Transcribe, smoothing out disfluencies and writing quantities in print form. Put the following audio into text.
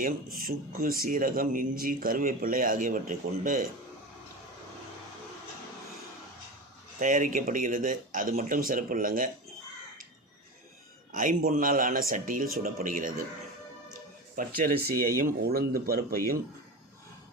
சுக்கு, சீரகம், இஞ்சி, கருவேப்பிலை ஆகியவற்றை கொண்டு தயாரிக்கப்படுகிறது. அது மட்டும் சிறப்பு இல்லைங்க, ஐம்பொன்னால் ஆன சட்டியில் சுடப்படுகிறது. பச்சரிசியையும் உளுந்து பருப்பையும்.